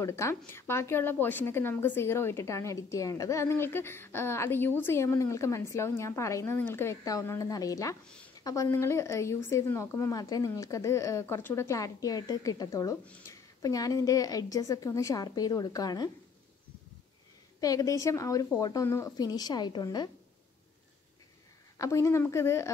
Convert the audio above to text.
കൊടുക്കാം. ബാക്കിയുള്ള പോർഷനൊക്കെ നമുക്ക് 0 ഇട്ടിട്ടാണ് എഡിറ്റ് ചെയ്യേണ്ടത്. അത് നിങ്ങൾക്ക് അത് യൂസ് ചെയ്യുമ്പോൾ നിങ്ങൾക്ക് മനസ്സിലാവും. ഞാൻ പറയുന്നത് നിങ്ങൾക്ക് വ്യക്തമാവുന്നുണ്ടെന്ന് അറിയില്ല. അപ്പോൾ അത് നിങ്ങൾ യൂസ് ചെയ്ത് നോക്കുമ്പോൾ മാത്രമേ നിങ്ങൾക്കത് കുറച്ചുകൂടെ ക്ലാരിറ്റി ആയിട്ട് കിട്ടത്തുള്ളൂ. അപ്പോൾ ഞാനിതിന്റെ എഡ്ജസ് ഒക്കെ ഒന്ന് ഷാർപ്പ് ചെയ്ത് കൊടുക്കുകയാണ്. അപ്പോൾ ഏകദേശം ആ ഒരു ഫോട്ടോ ഒന്ന് ഫിനിഷ് ആയിട്ടുണ്ട്. അപ്പോൾ ഇനി നമുക്കിത്